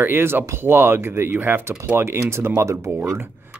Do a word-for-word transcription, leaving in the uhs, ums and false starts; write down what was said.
There is a plug that you have to plug into the motherboard.